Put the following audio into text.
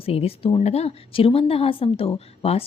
సేవిస్తూ ఉండగా చిరుమందహాసంతో.